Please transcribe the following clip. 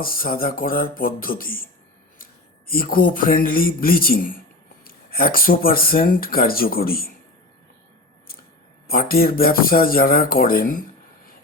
সাদা করার পদ্ধতি, eco friendly bleaching, 100% কার্যকরী। পাটের ব্যবসা যারা করেন।